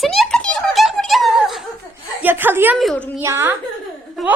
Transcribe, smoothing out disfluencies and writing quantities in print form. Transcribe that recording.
Seni yakalayacağım, gel buraya. Yakalayamıyorum ya.